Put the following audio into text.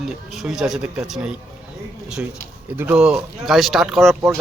Switch আছে, দেখতে পাচ্ছেন এই সুইচ, এই দুটো গাড়ি স্টার্ট করার পর।